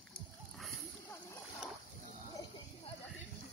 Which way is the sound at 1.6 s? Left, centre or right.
Centre.